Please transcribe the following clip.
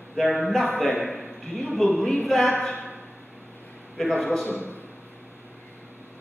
They're nothing. Do you believe that? Because listen,